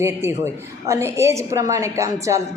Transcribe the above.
રહેતી હોય અને એ જ પ્રમાણે કામ ચાલતું.